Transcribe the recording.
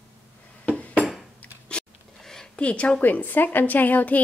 Thì trong quyển sách Ăn chay healthy.